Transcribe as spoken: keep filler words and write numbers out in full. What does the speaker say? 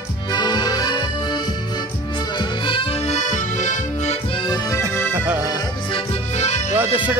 Ja, das.